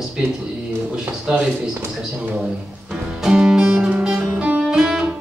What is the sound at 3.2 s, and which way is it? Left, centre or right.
Music, centre.